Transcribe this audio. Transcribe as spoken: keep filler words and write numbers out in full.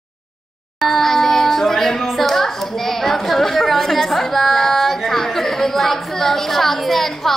So, welcome to Rona's vlog. We would like to welcome you.